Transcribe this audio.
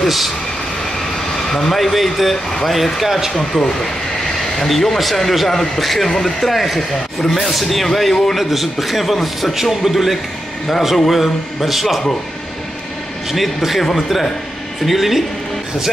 Is naar mij weten waar je het kaartje kan kopen. En die jongens zijn dus aan het begin van de trein gegaan. Voor de mensen die in Wijhe wonen, dus het begin van het station bedoel ik, daar zo bij de slagboom. Dus niet het begin van de trein. Vinden jullie niet?